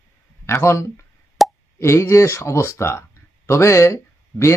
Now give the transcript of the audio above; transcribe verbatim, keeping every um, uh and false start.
এখন এই যে অবস্থা, তবে।